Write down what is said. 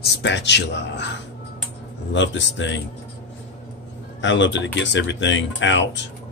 Spatula. I love this thing. I love that it gets everything out.